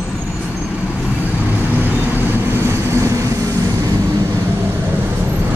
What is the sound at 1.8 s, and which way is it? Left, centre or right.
Vehicle, right.